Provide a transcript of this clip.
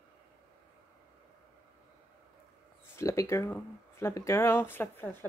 Flappy girl, flappy girl, flap, flap, flap.